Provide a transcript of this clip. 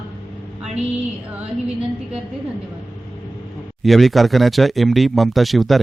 आणि ही विनंती करते. धन्यवाद. यावेळी कारखान्याच्या MD Mamata Shivtare.